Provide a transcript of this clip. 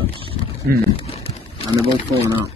And they've all fallen out.